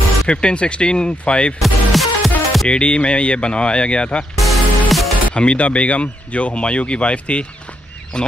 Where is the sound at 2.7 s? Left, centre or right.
Left.